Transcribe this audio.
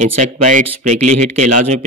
Insect bites, prickly heat के इलाज में।